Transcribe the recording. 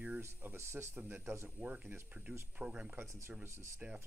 Years of a system that doesn't work and has produced program cuts and services staff.